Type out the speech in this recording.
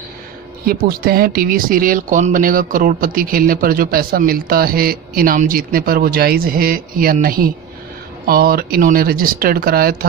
ये पूछते हैं टीवी सीरियल कौन बनेगा करोड़पति खेलने पर जो पैसा मिलता है इनाम जीतने पर वो जायज़ है या नहीं। और इन्होंने रजिस्टर्ड कराया था।